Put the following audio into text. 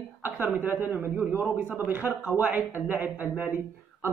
أكثر من 30 مليون يورو بسبب خرق قواعد اللعب المالي.